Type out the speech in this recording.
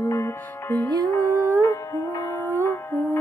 You.